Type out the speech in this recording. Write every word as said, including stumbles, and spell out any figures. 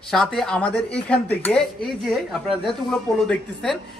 সাথে আমাদের এখান থেকে এই যে আপনারা যতগুলো পোলো দেখতেছেন।